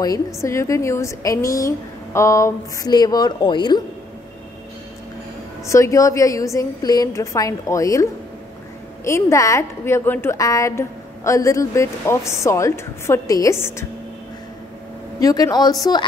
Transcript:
Oil, so you can use any flavored oil. So here we are using plain refined oil. In that we are going to add a little bit of salt for taste. You can also